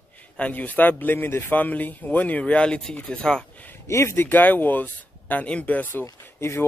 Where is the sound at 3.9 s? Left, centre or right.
Left.